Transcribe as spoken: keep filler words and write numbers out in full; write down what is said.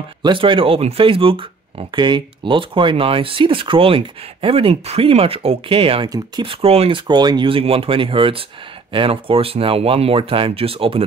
Let's try to open Facebook. Okay, loads quite nice. See the scrolling, everything pretty much okay. I can keep scrolling and scrolling using one twenty hertz. And of course, now one more time, just open the